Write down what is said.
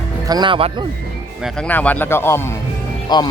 ข้างหน้าวัดนู่นนะข้างหน้าวัดแล้วก็อ้อม อ้อม